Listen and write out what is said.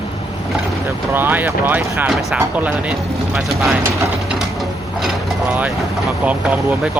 เรียบร้อยเรียบร้อยขาดไป3ต้นแล้วตอนนี้สบายสบาย เรียบร้อยมากองรวมไว้ก่อน.